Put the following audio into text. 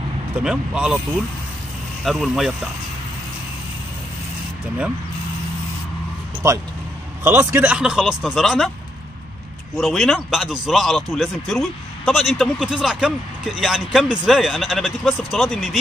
تمام. وعلى طول اروي المية بتاعتي. تمام. طيب خلاص كده إحنا خلصنا زرعنا وروينا. بعد الزراعة على طول لازم تروي. طبعا انت ممكن تزرع كم بزرايه، أنا بديك بس افتراض ان دي.